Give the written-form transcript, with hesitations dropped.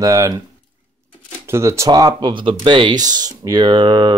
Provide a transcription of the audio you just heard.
Then to the top of the base, your